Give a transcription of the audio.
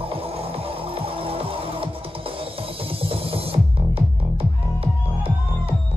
(no speech)